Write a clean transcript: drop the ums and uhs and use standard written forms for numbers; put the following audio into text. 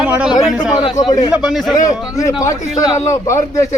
ಮಾಡಲ್ಲ, ಬನ್ನಿ ಸರ್. ದಯವಿಟ್ಟು ಮಾಡಕ್ ಹೋಗ್ಬೇಡಿ. ಇಲ್ಲ, ಬನ್ನಿ ಸರ್. ಇದು ಪಾಕಿಸ್ತಾನ ಅಲ್ಲ, ಭಾರತ ದೇಶ.